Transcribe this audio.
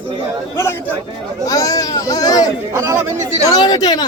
না।